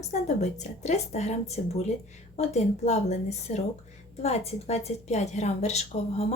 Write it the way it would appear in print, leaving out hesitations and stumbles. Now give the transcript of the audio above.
Знадобиться 300 г цибулі, 1 плавлений сирок, 20-25 г вершкового.